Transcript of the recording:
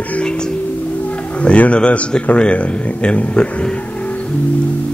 A university career in Britain.